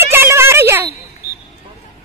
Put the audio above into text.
चलो आ रही है।